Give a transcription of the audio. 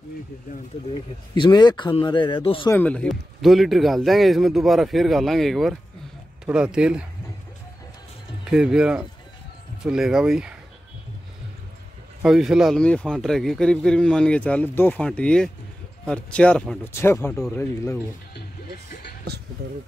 इसमें एक खाना रह रहा है, 200 ml है, 2 लीटर घाल देंगे इसमें, दोबारा फिर घालेंगे एक बार थोड़ा तेल, फिर भी चलेगा भाई। अभी फ़िलहाल में ये फांट रहेगी करीब करीब मान के चाल 2 फांट ये और 4 फांट, 6 फांट और रहेगी लगभग। 10 फुट।